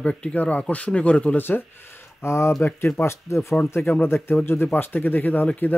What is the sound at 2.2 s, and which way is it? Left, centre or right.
Speech, left.